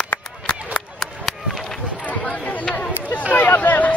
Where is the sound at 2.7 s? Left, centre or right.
Left.